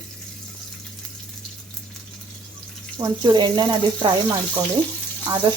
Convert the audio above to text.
ಒಂಚೂರು ಎಣ್ಣೆನಲ್ಲಿ ಫ್ರೈ ಮಾಡ್ಕೊಳ್ಳಿ. ಆದಷ್ಟು.